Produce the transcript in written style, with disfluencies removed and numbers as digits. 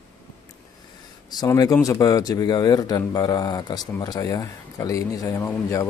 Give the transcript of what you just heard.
Assalamualaikum Sobat JBKWR dan para customer saya. Kali ini saya mau menjawab.